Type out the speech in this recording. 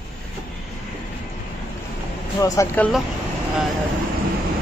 थोड़ा साइड कर लो।